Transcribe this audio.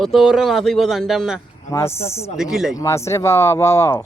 কত বড় মাছ হইব জানতাম না। মাছ দেখিলাই। মাছ রে বাবা বাবা।